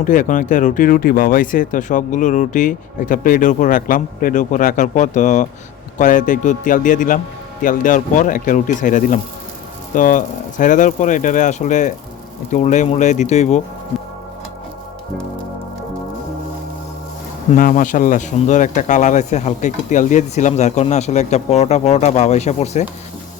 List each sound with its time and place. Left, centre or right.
0.0 s speech: left
17.5 s speech: left